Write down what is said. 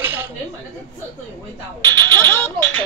味道，连买那个汁都有味道。